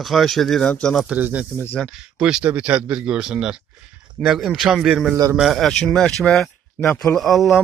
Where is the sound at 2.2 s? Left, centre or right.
Centre.